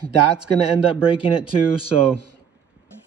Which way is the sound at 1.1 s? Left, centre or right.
Left.